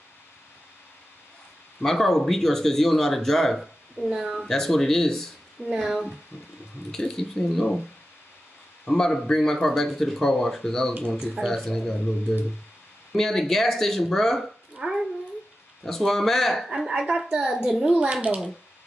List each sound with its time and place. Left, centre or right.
1.8 s speech: centre
4.1 s a woman's voice: centre
4.5 s speech: centre
6.9 s speech: centre
8.8 s speech: centre
11.1 s a woman's voice: centre
11.4 s speech: centre
14.8 s cat: centre
15.8 s speech: centre
17.4 s a woman's voice: centre
18.1 s speech: right